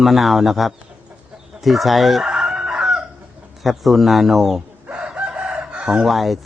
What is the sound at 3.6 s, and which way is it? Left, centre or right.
Speech, centre.